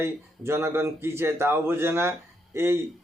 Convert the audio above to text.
জনগণ কী চায় তাও বোঝে না। এই।